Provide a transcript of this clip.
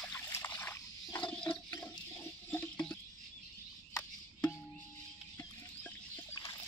(no speech)